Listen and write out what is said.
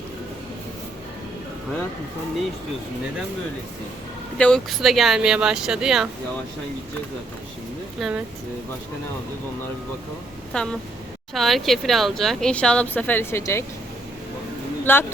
Hayatım, sen ne istiyorsun? Neden böylesin? Bir de uykusu da gelmeye başladı ya. Yavaştan gideceğiz zaten şimdi. Evet. Başka ne alacağız? Onlara bir bakalım. Tamam. Çağrı kefir alacak. İnşallah bu sefer içecek. Bak bunu.